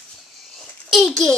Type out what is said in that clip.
Ikke.